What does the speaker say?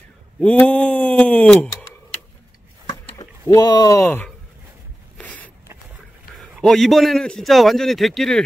오, 와. 이번에는 진짜 완전히 대기를.